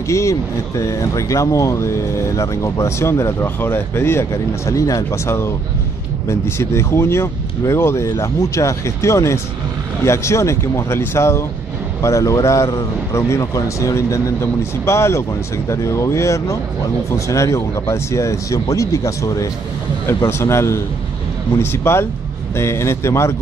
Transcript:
Aquí en reclamo de la reincorporación de la trabajadora despedida, Karina Salinas, el pasado 27 de junio, luego de las muchas gestiones y acciones que hemos realizado para lograr reunirnos con el señor intendente municipal o con el secretario de gobierno o algún funcionario con capacidad de decisión política sobre el personal municipal. En este marco.